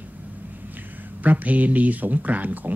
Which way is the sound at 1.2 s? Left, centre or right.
Right.